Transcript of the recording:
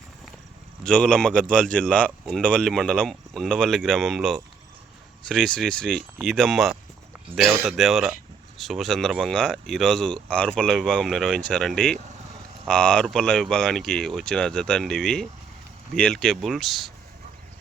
జోగులాంబ గద్వాల్ జిల్లా ఉండవల్లి మండలం ఉండవల్లి గ్రామంలో శ్రీ శ్రీ శ్రీ ఈదమ్మ దేవత దేవర శుభ సందర్భంగా ఈరోజు ఆరుపల్ల విభాగం నిర్వహించారండి. ఆ ఆరుపల్ల విభాగానికి వచ్చిన జత అండి ఇవి, బిఎల్కే బుల్స్.